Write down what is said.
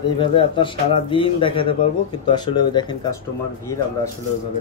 এইভাবে আপনার সারা দিন দেখাতে পারবো, কিন্তু আসলে ওই দেখেন কাস্টমার ভিড়, আমরা আসলে ওইভাবে।